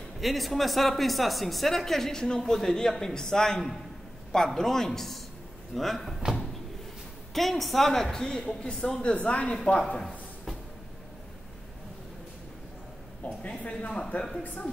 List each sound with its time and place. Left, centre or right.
0.2 s a woman's voice: centre
7.3 s a woman's voice: centre; by 10.0 s left
13.2 s a man's voice: left; by 14.4 s centre